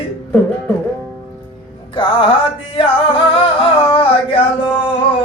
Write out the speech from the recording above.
কাহা দিয়া গেল।